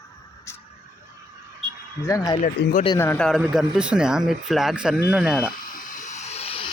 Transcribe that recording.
నిజంగా హైలైట్. ఇంకోటి ఏంటంటే ఆడ మీకు కనిపిస్తున్నాయా మీకు ఫ్లాగ్స్ అన్నీ ఉన్నాయి ఆడ.